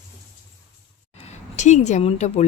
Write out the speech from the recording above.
ঠিক যেমনটা।